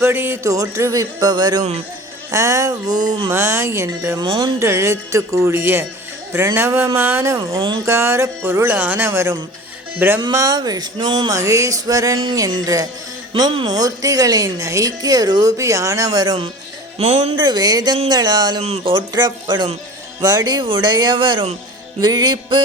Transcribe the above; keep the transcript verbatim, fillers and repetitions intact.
எப்படி தோற்றுவிப்பவரும் அ உ ம என்ற மூன்றெழுத்து கூடிய பிரணவமான ஓங்காரப் பொருளானவரும் பிரம்மா விஷ்ணு மகேஸ்வரன் என்ற மும்மூர்த்திகளின் ஐக்கிய ரூபியானவரும் மூன்று வேதங்களாலும் போற்றப்படும் வடிவுடையவரும் விழிப்பு.